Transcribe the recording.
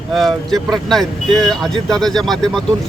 जे प्रश्न आहेत ते अजितदादाच्या माध्यमातून.